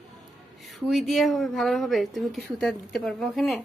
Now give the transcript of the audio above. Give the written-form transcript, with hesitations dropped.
সুই দিয়ে হবে ভালো হবে। তুমি কি সুতা দিতে পারবে ওখানে?